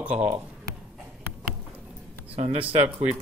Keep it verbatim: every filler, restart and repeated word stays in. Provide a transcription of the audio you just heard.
Alcohol. So in this step we